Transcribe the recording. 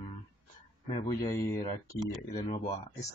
Me voy a ir aquí de nuevo a esta.